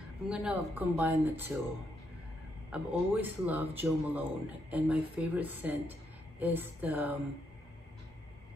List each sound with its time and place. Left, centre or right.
0.3 s a woman's voice: centre
2.7 s a woman's voice: centre